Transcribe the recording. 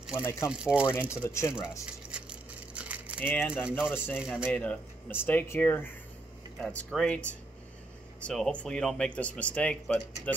when they come forward into the chinrest. And I'm noticing I made a mistake here. That's great. So hopefully you don't make this mistake, but this